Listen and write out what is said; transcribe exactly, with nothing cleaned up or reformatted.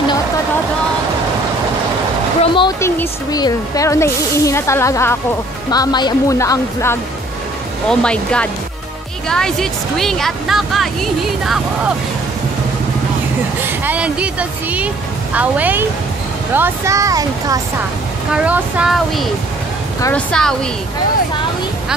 No, Promoting is real. Pero naiihi na talaga ako. Mamaya muna ang vlog. Oh my God. Hey guys, it's Queen at nakaihi na ako. And nandito si Away, Rosa, and Casa. Karosawi. Karosawi. Karosawi. Ang